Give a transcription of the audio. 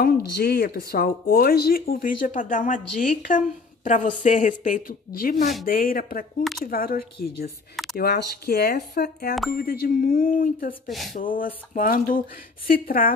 Bom dia, pessoal. Hoje o vídeo é para dar uma dica para você a respeito de madeira para cultivar orquídeas. Eu acho que essa é a dúvida de muitas pessoas quando se trata